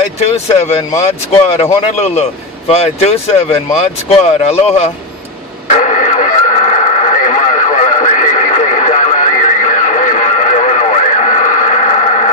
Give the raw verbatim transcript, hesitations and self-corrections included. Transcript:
Five two seven Mod Squad, Honolulu. five two seven Mod Squad, aloha. Hey, Mod Squad, I appreciate you taking time out of your evening to wave out Illinois.